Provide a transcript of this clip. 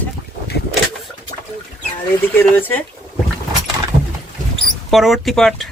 আর এদিকে রয়েছে পরবর্তী পার্ট।